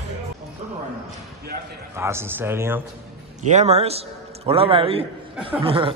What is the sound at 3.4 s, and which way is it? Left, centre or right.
A man's voice, right.